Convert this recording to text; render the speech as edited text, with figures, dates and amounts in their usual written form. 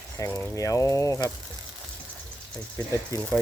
แห้งเหนียวครับ เป็นตะกินค่อย